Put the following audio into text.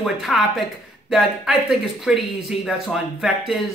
A topic that I think is pretty easy, that's on vectors.